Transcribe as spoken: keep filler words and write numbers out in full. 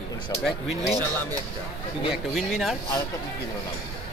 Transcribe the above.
Right, win win. ইনশাআল্লাহ আমি একটা। তুমি একটা উইন উইন। আর আর একটা কি যেন নাম?